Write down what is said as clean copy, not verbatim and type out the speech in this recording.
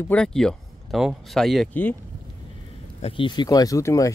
Por aqui, ó. Então, saí aqui. Aqui ficam as últimas.